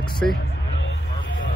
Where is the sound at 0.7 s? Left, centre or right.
Left.